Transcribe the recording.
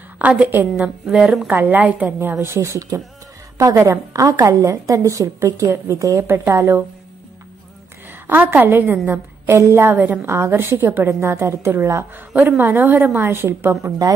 അത് എന്നും വെറും കല്ലായി തന്നെ അവശേഷിക്കും. പകരം ആ കല്ല് തന്റെ ശില്പിക്ക് വിധേയപ്പെട്ടാലോ? ആ കല്ലിൽ നിന്നും എല്ലാവരും ആകർഷിക്കപ്പെടുന്ന തരത്തിലുള്ള ഒരു മനോഹരമായ ശില്പം ഉണ്ടായി.